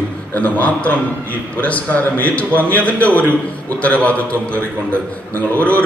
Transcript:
എന്ന് മാത്രം ഈ പുരസ്കാരം ഏറ്റുവാങ്ങിയതിന്റെ ഒരു ഉത്തരവാദിത്വം പേറിക്കൊണ്ട് നിങ്ങൾ ഓരോ.